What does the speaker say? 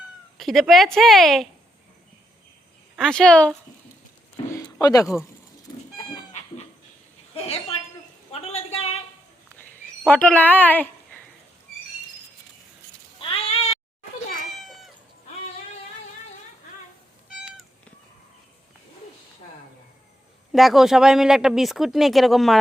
খিদে পেয়েছে? আসো। ওই দেখো পটল আয়। দেখো সবাই মিলে একটা বিস্কুট নিয়ে কিরকম মারা।